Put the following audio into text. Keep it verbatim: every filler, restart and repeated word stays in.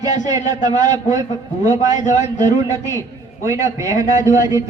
જશે એટલે તમારે કોઈ ભૂવો પાસે જવાની જરૂર નથી, કોઈના ભેહ ના જોવા જતી.